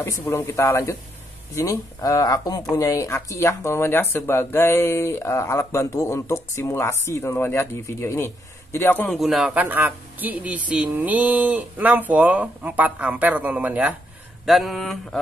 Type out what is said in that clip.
Tapi sebelum kita lanjut, di sini aku mempunyai aki ya teman-teman ya, sebagai alat bantu untuk simulasi teman-teman ya di video ini. Jadi aku menggunakan aki di sini 6 volt 4 ampere teman-teman ya. Dan